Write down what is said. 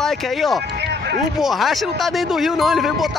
Like aí, ó. O Borracha não tá dentro do rio, não. Ele veio botar.